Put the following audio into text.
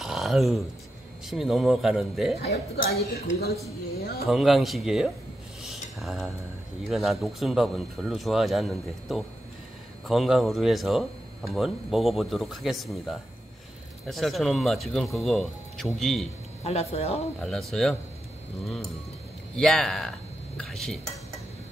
아유, 침이 넘어가는데. 다이어트가 아니고 건강식이에요. 건강식이에요? 아, 이거 나 녹순밥은 별로 좋아하지 않는데 또 건강을 위해서 한번 먹어보도록 하겠습니다. 햇살촌 엄마 지금 그거 조기 발랐어요? 발랐어요? 야, 가시.